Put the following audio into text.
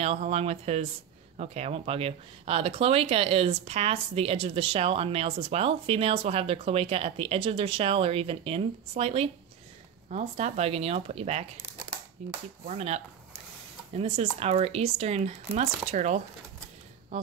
Along with his, okay, I won't bug you. The cloaca is past the edge of the shell on males as well. Females will have their cloaca at the edge of their shell or even in slightly. I'll stop bugging you. I'll put you back. You can keep warming up. And this is our eastern musk turtle.